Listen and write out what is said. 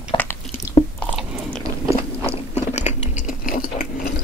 (no speech)